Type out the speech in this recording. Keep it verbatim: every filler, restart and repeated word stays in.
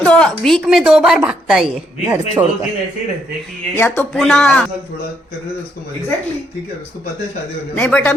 दो weak में दो बार भागता है ये घर वीक में दो छोड़कर. दिन ऐसे ही रहते हैं कि ये या तो पुणे. साल थोड़ा करने दो उसको मजे. Exactly. ठीक है, उसको पता है शादी होने नहीं, बट.